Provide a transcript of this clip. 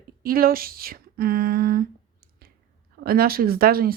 Ilość naszych zdarzeń.